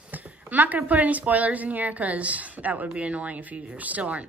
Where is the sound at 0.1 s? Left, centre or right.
Right.